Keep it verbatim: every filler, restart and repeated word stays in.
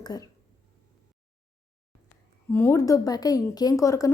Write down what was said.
మూడు దొబ్బాక ఇంకేం కొరకను?